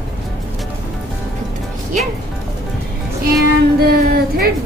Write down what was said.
Put that here. And the third